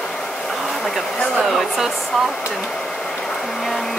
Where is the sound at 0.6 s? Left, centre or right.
Centre.